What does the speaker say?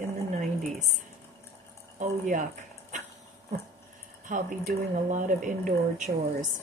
In the 90s. Oh, yuck. I'll be doing a lot of indoor chores.